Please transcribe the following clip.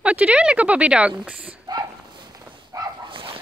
What you doing, little puppy dogs?